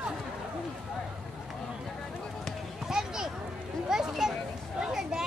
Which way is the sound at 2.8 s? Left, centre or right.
Centre.